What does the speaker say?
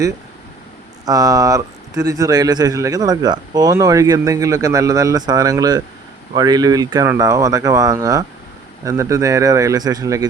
തിരിച്ച് റെയിൽവേ സ്റ്റേഷനിലേക്ക് നടക്കുക. പോകുന്ന വഴിക്ക് എന്തെങ്കിലുമൊക്കെ നല്ല നല്ല സാധനങ്ങൾ വഴിയിൽ വിൽക്കാനുണ്ടാവും, അതൊക്കെ വാങ്ങുക. എന്നിട്ട് നേരെ റെയിൽവേ സ്റ്റേഷനിലേക്ക്.